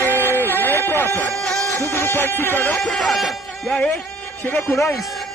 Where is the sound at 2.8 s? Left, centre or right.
Centre.